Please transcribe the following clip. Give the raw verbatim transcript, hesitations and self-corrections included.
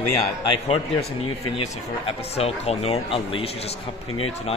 Leon, I heard there's a new Phineas and Ferb episode called Norm Unleashed, which just premiered tonight.